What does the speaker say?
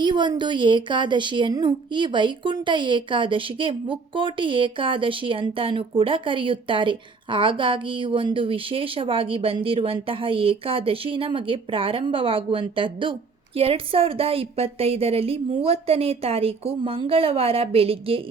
ಈ ಒಂದು ಏಕಾದಶಿಯನ್ನು ಈ ವೈಕುಂಠ ಏಕಾದಶಿಗೆ ಮುಕ್ಕೋಟಿ ಏಕಾದಶಿ ಅಂತಾನೂ ಕೂಡ ಕರೆಯುತ್ತಾರೆ. ಹಾಗಾಗಿ ಈ ಒಂದು ವಿಶೇಷವಾಗಿ ಬಂದಿರುವಂತಹ ಏಕಾದಶಿ ನಮಗೆ ಪ್ರಾರಂಭವಾಗುವಂಥದ್ದು 2025ರಲ್ಲಿ 30ನೇ ತಾರೀಕು ಮಂಗಳವಾರ ಬೆಳಿಗ್ಗೆ.